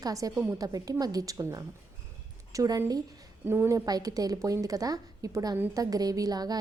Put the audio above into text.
కాసేపు మూత పెట్టి మగ్గించుకుందాము. చూడండి, నూనె పైకి తేలిపోయింది కదా. ఇప్పుడు అంతా గ్రేవీ లాగా.